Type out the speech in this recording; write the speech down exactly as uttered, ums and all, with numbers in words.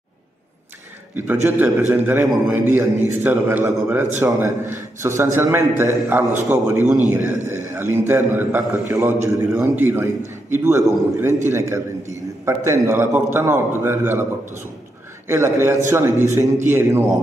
Il progetto che presenteremo lunedì al Ministero per la Cooperazione sostanzialmente ha lo scopo di unire eh, all'interno del Parco Archeologico di Leontino i, i due comuni, Lentini e Carlentini, partendo dalla porta nord per arrivare alla porta sud, e la creazione di sentieri nuovi.